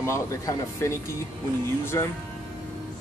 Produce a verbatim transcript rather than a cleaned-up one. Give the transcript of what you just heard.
Out. They're kind of finicky when you use them.